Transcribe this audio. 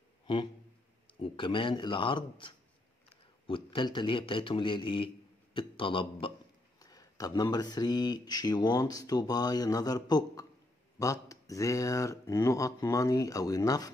وكمان العرض، والتالتة اللي هي بتاعتهم اللي هي الايه؟ الطلب. طب number 3، she wants to buy another book but there not money أو enough.